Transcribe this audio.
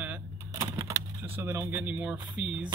Just so they don't get any more fees.